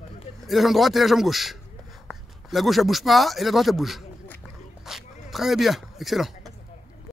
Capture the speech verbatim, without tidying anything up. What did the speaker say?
Et la jambe droite et la jambe gauche. La gauche, elle bouge pas, et la droite, elle bouge. Très bien, excellent.